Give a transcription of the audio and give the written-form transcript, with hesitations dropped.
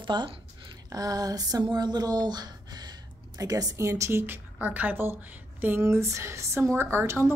Some more little, I guess, antique archival things, some more art on the